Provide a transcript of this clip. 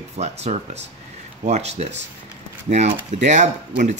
Flat surface. Watch this. Now, the dab, when it's